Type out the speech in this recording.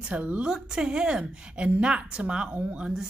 To look to him and not to my own understanding.